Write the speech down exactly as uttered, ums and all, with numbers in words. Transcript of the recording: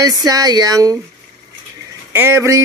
Sayang. Every